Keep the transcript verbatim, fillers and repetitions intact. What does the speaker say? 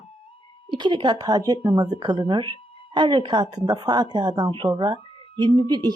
İki rekat hacet namazı kılınır. Her rekatında Fatiha'dan sonra yirmi bir.